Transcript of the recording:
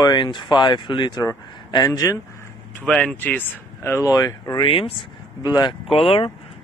1.5 liter engine, 20s alloy rims, black color.